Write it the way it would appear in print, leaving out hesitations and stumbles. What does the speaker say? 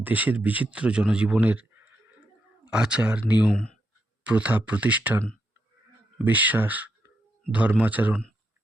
দেশের বিচিত্র জনজীবনের আচার, নিয়ম, প্রথা, প্রতিষ্ঠান, বিশ্বাস, ধর্মাচরণ।